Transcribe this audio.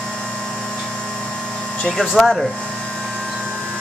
Jacob's Ladder.